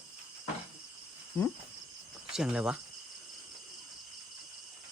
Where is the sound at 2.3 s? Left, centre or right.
Centre.